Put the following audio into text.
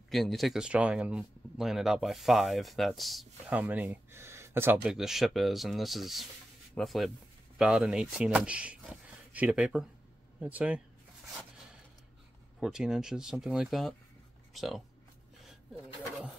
Again, you take this drawing and line it out by 5, that's how big this ship is, and this is roughly about an 18-inch sheet of paper, I'd say. 14 inches, something like that. So, let me grab a